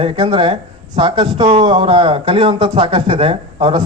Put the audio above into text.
ಯಾಕೆಂದ್ರೆ ಸಾಕಷ್ಟು ಅವರ ಕಲಿಯುವಂಥದ್ದು ಸಾಕಷ್ಟಿದೆ ಅವರ.